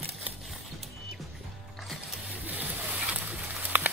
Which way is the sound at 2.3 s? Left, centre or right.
Right.